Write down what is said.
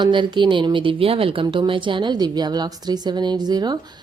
అందరికీ, నేను మీ Divya. Welcome to my channel Divya vlogs 3780.